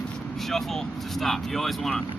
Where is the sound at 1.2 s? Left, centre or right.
Centre.